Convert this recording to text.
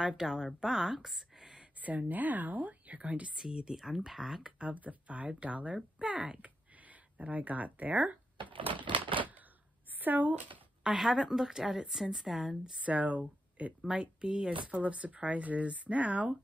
$5 box. So now you're going to see the unpack of the $5 bag that I got there. So I haven't looked at it since then, so it might be as full of surprises now.